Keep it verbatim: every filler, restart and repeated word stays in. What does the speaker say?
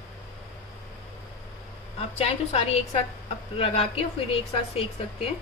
आप चाहें तो सारी एक साथ आप लगा के फिर एक साथ सेक सकते हैं।